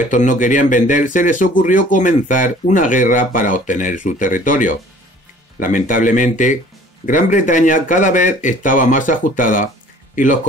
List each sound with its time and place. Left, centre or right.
0.0 s speech: left